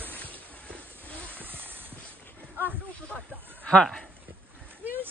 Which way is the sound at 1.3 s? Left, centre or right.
Right.